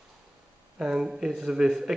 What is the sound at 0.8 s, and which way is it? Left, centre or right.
Speech, centre.